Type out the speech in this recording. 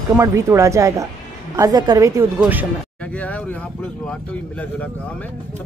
अतिक्रमण भी तोड़ा जाएगा। आजा करवेती उद्घोष में गया है और यहाँ पुलिस विभाग का भी मिला जुला काम है।